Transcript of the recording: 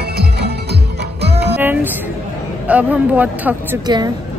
Friends अब हम बहुत थक चुके हैं।